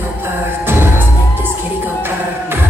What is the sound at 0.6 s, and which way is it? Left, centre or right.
Music, right.